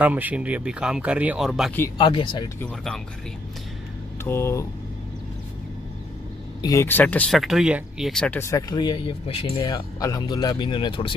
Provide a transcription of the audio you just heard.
Machinery अभी काम कर रही है और बाकी आगे साइड के ऊपर काम कर रही है। तो ये एक सेटिस्फैक्ट्री है, ये एक सेटिस्फैक्ट्री है। ये मशीनें अल्हम्दुलिल्लाह अभी इन्होंने थोड़ी सी।